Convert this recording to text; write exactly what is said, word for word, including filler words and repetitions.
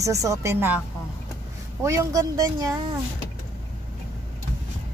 Susuotin na ako. Uy, ang ganda niya.